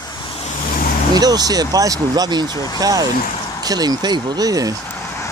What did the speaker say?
You don't see a bicycle running into a car and killing people, do you?